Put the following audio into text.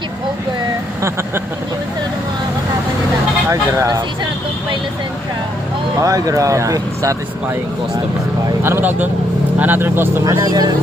Keep over. Iniwan sila ng mga kasama nila. Ay, grabe. Kasi isa na tumpay lisensya. Oh. Ay, grabe. Ayan, satisfying customer. Satisfying. Ano ba tawag doon? Another customer. Another.